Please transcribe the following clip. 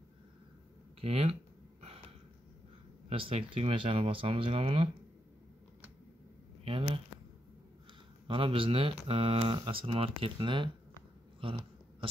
Keyin pastdagi tugmachani bosamiz yana buni. Yana mana bizni Asr Marketni.